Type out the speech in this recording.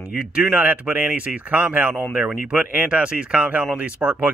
You do not have to put anti-seize compound on there. When you put anti-seize compound on these spark plugs,